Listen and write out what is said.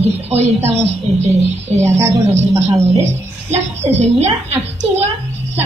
Hoy estamos acá con los embajadores. La fuerza de seguridad actúa.